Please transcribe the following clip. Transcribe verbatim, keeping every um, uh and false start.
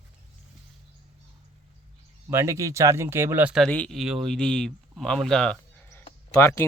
బండికి charging cable వస్తుంది. ఇది మామూలుగా పార్కింగ్.